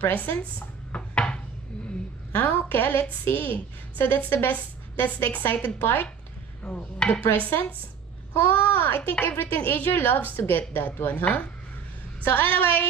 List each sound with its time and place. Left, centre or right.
0.0 s a woman's voice: left
0.9 s a sound: left
2.3 s a woman's voice: left
5.8 s speech: left
6.7 s speech: left
7.3 s a woman's voice: left